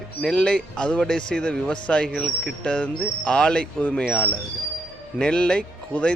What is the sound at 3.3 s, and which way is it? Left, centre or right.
Speech, centre.